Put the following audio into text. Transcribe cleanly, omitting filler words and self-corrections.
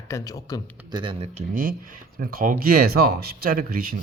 약간 조금 대한 느낌이 거기에서 십자를 그리시는.